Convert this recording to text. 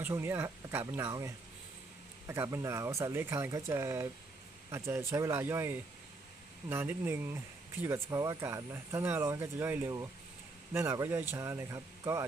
ช่วงนี้อากาศมันหนาวไง อากาศมันหนาวสัตว์เลื้อยคลานเขาจะ อาจจะใช้เวลาย่อย นานนิดนึงขึ้นอยู่กับสภาวะอากาศนะถ้าหน้าร้อนก็จะย่อยเร็ว หน้าหนาวก็ย่อยช้านะครับก็อาจ